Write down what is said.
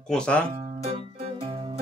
Konsa.